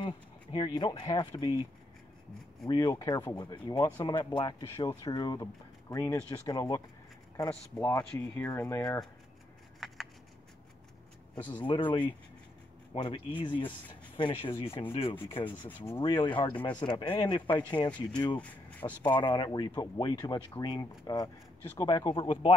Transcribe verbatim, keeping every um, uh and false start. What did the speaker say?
Here, you don't have to be real careful with it. You want some of that black to show through. The green is just gonna look kind of splotchy here and there. This is literally one of the easiest finishes you can do because it's really hard to mess it up. And if by chance you do a spot on it where you put way too much green, uh, just go back over it with black.